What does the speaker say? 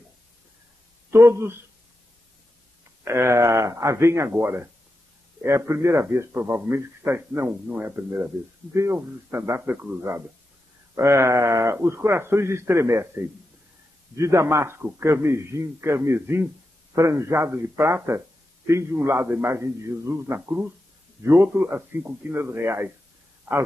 Todos a veem agora. É a primeira vez, provavelmente, que está... Não, não é a primeira vez. Vem o estandarte da cruzada. Os corações estremecem. De Damasco, carmesim, franjado de prata, tem de um lado a imagem de Jesus na cruz, de outro as 5 quinas reais. As